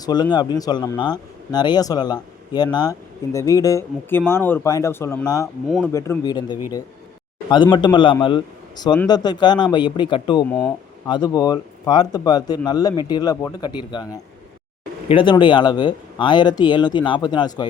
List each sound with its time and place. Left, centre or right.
0.0 s speech: centre
5.6 s speech: centre
5.9 s speech: centre
10.5 s speech: centre